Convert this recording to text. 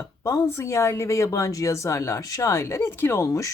Bazı yerli ve yabancı yazarlar, şairler etkili olmuş.